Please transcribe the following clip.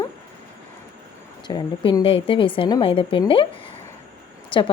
చూడండి, పిండి అయితే వేసాను, మైదా పిండి.